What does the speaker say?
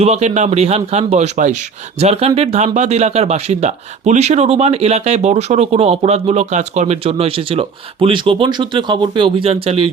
যুবকের নাম রেহান খান, বয়স 22, ঝাড়খণ্ডের ধানবাদ এলাকার বাসিন্দা। পুলিশের অনুমান, এলাকায় বড়সড় কোনো অপরাধমূলক কাজকর্মের জন্য এসেছিল। পুলিশ গোপন সূত্রে খবর পেয়ে অভিযান চালিয়ে।